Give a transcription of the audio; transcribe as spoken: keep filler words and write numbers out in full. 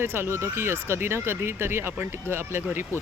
चालू होतो की यस, कधी ना कधी तरी आपण ती- आपल्या घरी पोचू.